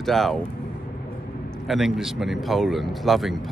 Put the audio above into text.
Dowell, an Englishman in Poland, loving